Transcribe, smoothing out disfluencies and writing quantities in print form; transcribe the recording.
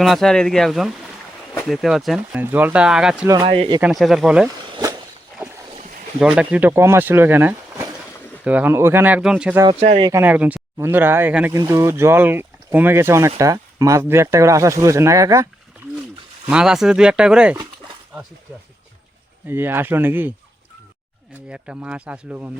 আছে আর এদিকে একজন দেখতে পাচ্ছেন। জলটা আগাচ্ছিল না এখানে সেচার ফলে জলটা কিছুটা কম আসছিল এখানে। তো এখন ওখানে একজন ছেঁচা হচ্ছে আর এখানে একজন। বন্ধুরা এখানে কিন্তু জল কমে গেছে অনেকটা, মাছ দু একটা করে আসা শুরু হয়েছে না কাকা? মাছ আসছে দু একটা করে। এই যে আসলো নাকি, এই একটা মাছ আসলো বন্ধু।